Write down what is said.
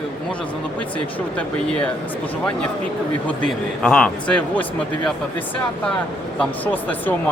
Може знадобитися, якщо у тебе є споживання в пікові години. Це 8, 9, 10, там 6, 7.